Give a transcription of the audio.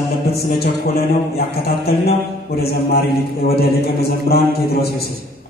ስላለበት ስለቸኮለ ነው ያከታተል ነው። ወደ ዘማሪ ወደ ሊቀ መዘምራን ቴዎድሮስ ዮሴፍ።